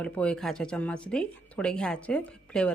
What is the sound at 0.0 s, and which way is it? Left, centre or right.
A woman's voice, centre.